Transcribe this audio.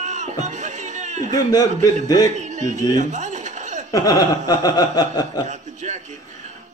You doing that bit dick, Eugene. Got the jacket.